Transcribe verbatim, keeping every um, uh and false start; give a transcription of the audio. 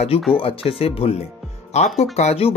काजू को अच्छे से भून लें। आपको काजू।